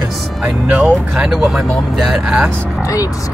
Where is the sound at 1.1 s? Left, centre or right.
Centre.